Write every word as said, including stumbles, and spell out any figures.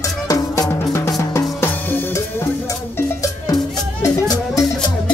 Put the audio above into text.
Se murió Don John, se murió Don John.